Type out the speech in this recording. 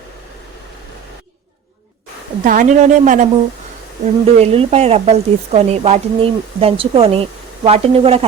దానిలోనే మనము 2 వెల్లుల్లిపాయ రబ్బలు తీసుకొని వాటిని దంచుకొని వాటిని కూడా.